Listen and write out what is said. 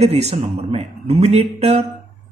Rational number में numerator.